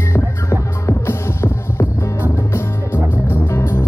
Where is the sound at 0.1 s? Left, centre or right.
Left.